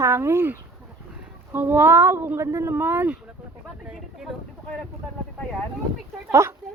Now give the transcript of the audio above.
Hangin. Oh, wow, ang ganda naman. Dito kayo nagpunta natin tayan. Oh.